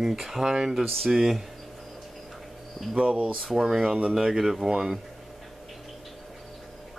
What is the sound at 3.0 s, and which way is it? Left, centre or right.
Speech, right.